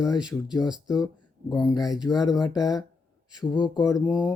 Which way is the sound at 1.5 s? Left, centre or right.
Centre.